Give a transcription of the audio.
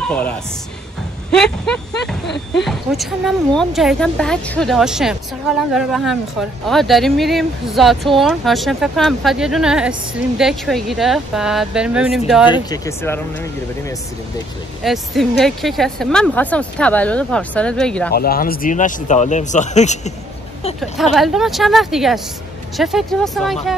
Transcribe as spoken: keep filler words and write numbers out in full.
پاره است. چقدر من موهام جدیدم بد شده هاشم، اصلا حالم داره به هم می‌خوره. آقا داریم می‌ریم زاتورن. هاشم فکر کنم می‌خواد یه دونه Stream Deck بگیره، بعد بریم ببینیم داره که کسی برام نمی‌گیره، بریم Stream Deck بگیریم. Stream Deck که کسی، من می‌خواستم واسه تولد پارسالت بگیرم. حالا هنوز دیر نشده تولد امسال. تولد من چند وقت دیگه است. چه فکری واسه من کرد؟